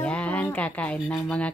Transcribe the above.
Yan, kakain ng mga